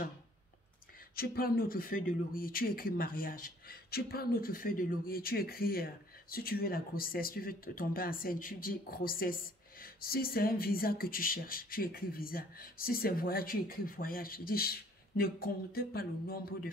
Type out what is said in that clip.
Tu prends notre feuille de laurier, tu écris mariage. Tu prends notre feuille de laurier, tu écris, si tu veux la grossesse, tu veux tomber enceinte, tu dis grossesse. Si c'est un visa que tu cherches, tu écris visa. Si c'est voyage, tu écris voyage. Je dis, ne compte pas le nombre de